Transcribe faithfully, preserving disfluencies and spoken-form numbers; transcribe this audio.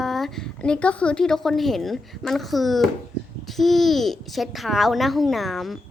อันนี้ก็คือที่ทุกคนเห็นมันคือ ที่เช็ดเท้าหน้าห้องน้ำ